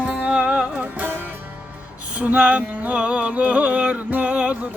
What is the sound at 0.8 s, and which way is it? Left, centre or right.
Music, right.